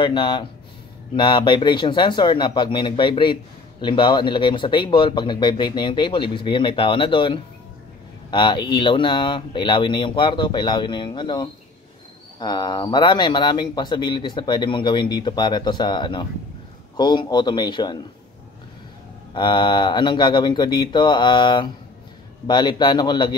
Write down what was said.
Na vibration sensor na pag may nag-vibrate, halimbawa nilagay mo sa table, pag nag-vibrate na yung table, ibig sabihin may tao na doon. Iilaw na, pailawin na yung kwarto, pailawin na yung ano. Maraming possibilities na pwede mong gawin dito para to sa ano, home automation. Anong gagawin ko dito? Bali plano kong lagyan